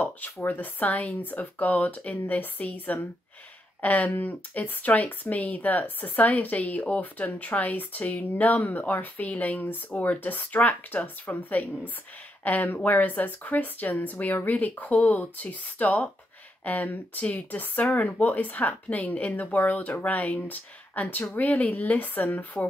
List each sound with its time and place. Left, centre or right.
0.5 s speech: left